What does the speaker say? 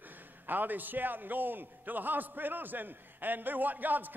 I'll just shout and go on to the hospitals and do what God's